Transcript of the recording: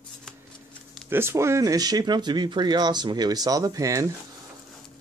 This one is shaping up to be pretty awesome. Okay, we saw the pin.